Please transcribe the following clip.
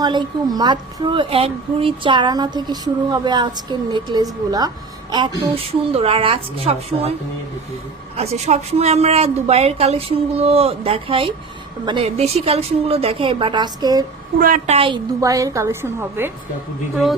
আলাইকুম। মাত্র 1 ভরি 4 আনা থেকে শুরু হবে আজকের নেকলেস গুলা। এত সুন্দর। আর আজ সবসময়, আচ্ছা, সবসময় আমরা দুবাইয়ের কালেকশন গুলো দেখাই, মানে দেশি কালেকশন গুলো দেখাই, বাট আজকে পুরাটাই দুবাইয়ের কালেকশন হবে।